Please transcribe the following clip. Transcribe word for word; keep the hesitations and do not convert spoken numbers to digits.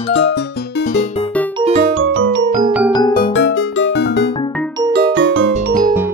(no speech)